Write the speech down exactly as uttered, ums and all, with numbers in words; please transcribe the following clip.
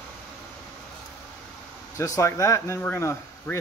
Just like that, and then we're gonna